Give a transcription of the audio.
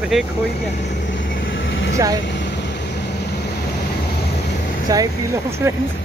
Break हो ही गया। चाय चाय P low friends.